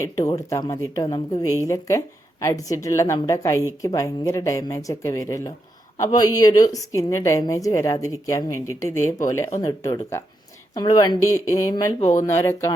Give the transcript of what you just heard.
ഇട്ട് കൊടുത്താൽ മതി കേട്ടോ. നമുക്ക് വെയിലൊക്കെ അടിച്ചിട്ടുള്ള നമ്മുടെ കൈക്ക് ഭയങ്കര ഡാമേജൊക്കെ വരുമല്ലോ. അപ്പോൾ ഈ ഒരു സ്കിന്ന് ഡാമേജ് വരാതിരിക്കാൻ വേണ്ടിയിട്ട് ഇതേപോലെ ഒന്ന് ഇട്ട് കൊടുക്കാം. നമ്മൾ വണ്ടിമേൽ പോകുന്നവരൊക്കെ.